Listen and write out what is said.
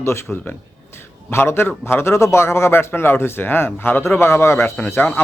দোষ খুঁজবেন? ভারতেরও তো বাঘা বাঘা ব্যাটসম্যান আউট হয়েছে, হ্যাঁ, ভারতেরও বাঘা বাঘা ব্যাটসম্যান হয়েছে। এখন।